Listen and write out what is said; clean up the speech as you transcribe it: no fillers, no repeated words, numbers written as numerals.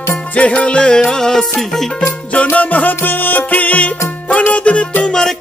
জেহালে আসি জনম দুঃখী, কোনদিন তোমার।